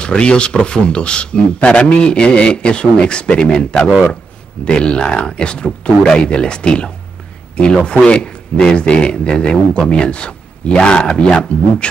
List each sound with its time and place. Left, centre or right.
0.0 s speech: left